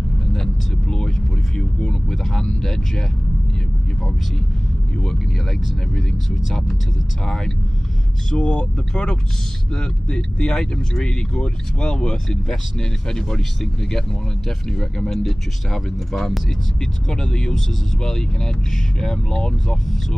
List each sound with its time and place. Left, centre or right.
0.3 s vehicle: centre
1.9 s speech: centre
7.2 s speech: centre
8.3 s speech: left; by 16.3 s centre
16.8 s speech: centre